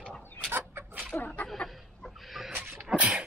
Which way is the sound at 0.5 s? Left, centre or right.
Right.